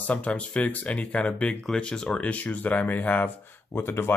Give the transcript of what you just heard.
Sometimes fix any kind of big glitches or issues that I may have with the device.